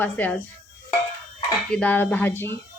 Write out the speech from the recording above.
आहे आज. सुकी डाळ, भाजी.